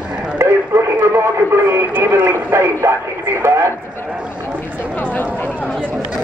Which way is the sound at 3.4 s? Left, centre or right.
Right.